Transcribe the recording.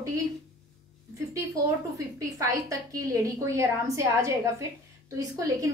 54 to 55 तक की lady को ये आराम से आ जाएगा फिट। तो इसको लेकिन।